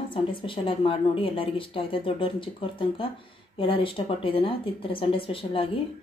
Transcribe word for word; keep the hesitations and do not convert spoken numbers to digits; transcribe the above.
Sunday ಸ್ಪೆಷಲಾಗಿ ಮಾಡಿ ನೋಡಿ, ಎಲ್ಲರಿಗೂ ಇಷ್ಟ ಆಗುತ್ತೆ. ದೊಡ್ಡವ್ರನ್ನ ಚಿಕ್ಕವ್ರ ತನಕ ಎಲ್ಲರೂ ಇಷ್ಟಪಟ್ಟು ಇದನ್ನು ತಿಂತಾರೆ ಸಂಡೇ ಸ್ಪೆಷಲಾಗಿ.